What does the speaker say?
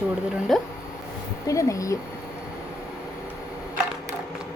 കൊടുത്തിട്ടുണ്ട്. പിന്നെ നെയ്യ്.